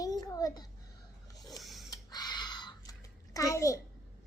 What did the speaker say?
Kali.